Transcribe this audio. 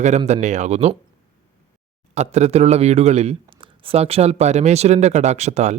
തന്നെയാകുന്നു. അത്തരത്തിലുള്ള വീടുകളിൽ സാക്ഷാൽ പരമേശ്വരന്റെ കടാക്ഷത്താൽ.